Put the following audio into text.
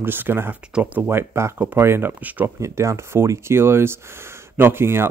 I'm just going to have to drop the weight back. I'll probably end up just dropping it down to 40 kilos, knocking out